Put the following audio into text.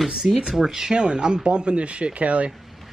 Seats, we're chilling. I'm bumping this shit, Kelly.